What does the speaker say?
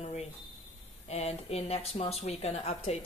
And in next month, we're gonna update.